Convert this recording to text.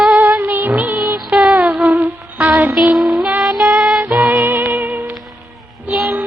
നിമിഷവും അതിന്നലകൾ.